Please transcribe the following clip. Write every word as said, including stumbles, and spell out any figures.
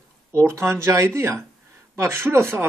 Ortancaydı ya. Bak şurası.